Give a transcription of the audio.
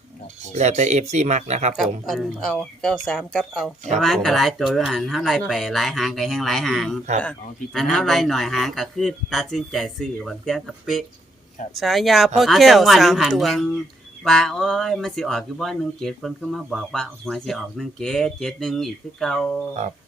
ครับผม แล้วแต่ FC มักนะครับผม กลับอันเอา93กลับเอา แต่ว่าก็หลายตัวอยู่หันเฮาไล่ไปหลายหางก็แฮงหลายหาง ครับ เอาพิจารณา อันเฮาไล่หน่อยหางก็คือตัดสินใจซื้อบางเที่ยก็เป๊ะ ฉายาพ่อแก้ว เอาจังหวะหนึ่ง สามตัว หันแฮงว่าโอ้ยมันสิออกอยู่บ่17เพิ่นคือมาบอกว่าหวยสิออก17 71อีกคือเก่า ครับ